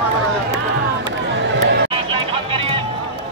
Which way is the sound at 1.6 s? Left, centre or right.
Right.